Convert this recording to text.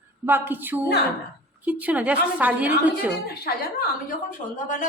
বা কিছু? না না, কিচ্ছু না, জাস্ট সাজিয়ে আমি কিছু না। আমি রেখেছো? যেদিন সাজানো, আমি যখন সন্ধ্যাবেলা।